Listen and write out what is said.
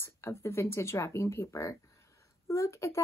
Of the vintage wrapping paper. Look at that.